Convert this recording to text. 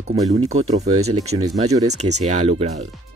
Como el único trofeo de selecciones mayores que se ha logrado.